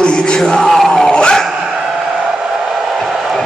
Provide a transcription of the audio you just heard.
Cow.